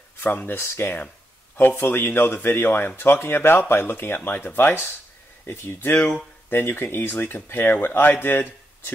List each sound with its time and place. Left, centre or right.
0.2 s speech: left